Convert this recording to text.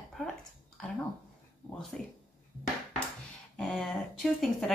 product. I don't know. We'll see. Two things that